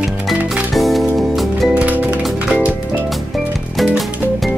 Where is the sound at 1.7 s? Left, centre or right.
Centre.